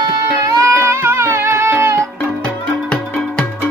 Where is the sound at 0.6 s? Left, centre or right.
Right.